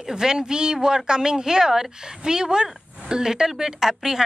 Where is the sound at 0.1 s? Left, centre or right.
Right.